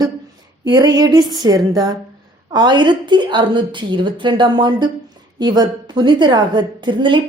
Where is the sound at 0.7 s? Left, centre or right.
Centre.